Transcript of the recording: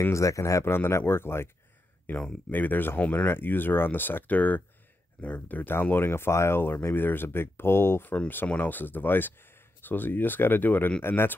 Things that can happen on the network, like, you know, maybe there's a home internet user on the sector and they're downloading a file, or maybe there's a big pull from someone else's device. So you just got to do it. And that's